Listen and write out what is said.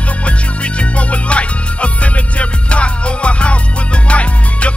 What you reaching for in life? A cemetery plot or a house with a wife. Your